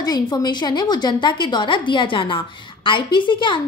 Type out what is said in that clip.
जो इन्फॉर्मेशन है वो जनता के द्वारा दिया जाना। आईपीसी के।